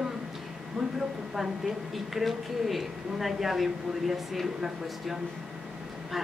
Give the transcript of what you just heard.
Muy preocupante y creo que una llave podría ser la cuestión.